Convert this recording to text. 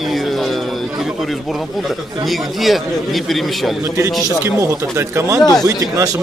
Территории сборного пункта нигде не перемещались. Но теоретически могут отдать команду выйти к нашему.